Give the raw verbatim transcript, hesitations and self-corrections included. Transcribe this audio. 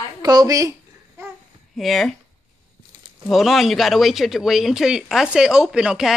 Kobe, here. Hold on, you gotta wait your wait until you, I say open, okay?